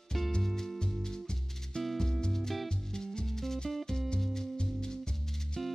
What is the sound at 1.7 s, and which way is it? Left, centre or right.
Music, left.